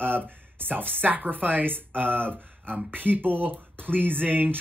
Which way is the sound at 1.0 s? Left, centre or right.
Right.